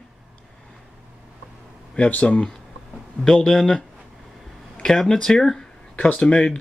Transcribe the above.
We have some built-in cabinets here, custom-made